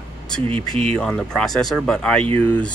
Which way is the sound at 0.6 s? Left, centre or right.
Right.